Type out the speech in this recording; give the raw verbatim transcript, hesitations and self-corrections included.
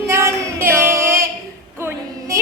കുഞ്ഞുണ്ടേ. കുഞ്ഞി.